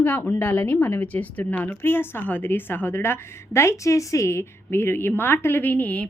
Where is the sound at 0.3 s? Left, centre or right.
Left.